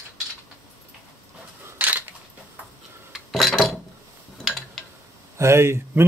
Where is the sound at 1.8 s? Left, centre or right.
Right.